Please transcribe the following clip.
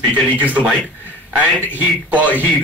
Speak, and he gives the mic, and he